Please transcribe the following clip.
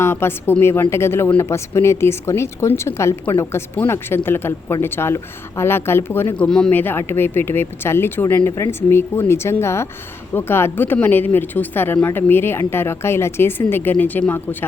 పసుపు, మీ వంటగదిలో ఉన్న పసుపునే తీసుకొని కొంచెం కలుపుకోండి. ఒక స్పూన్ అక్షంతలు కలుపుకోండి చాలు. అలా కలుపుకొని గుమ్మం మీద అటువైపు ఇటువైపు చల్లి చూడండి ఫ్రెండ్స్, మీకు నిజంగా ఒక అద్భుతం అనేది మీరు చూస్తారనమాట. మీరే అంటారు, అక్క ఇలా చేసిన దగ్గర నుంచి మాకు